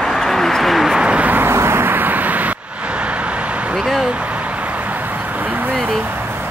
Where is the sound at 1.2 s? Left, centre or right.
Right.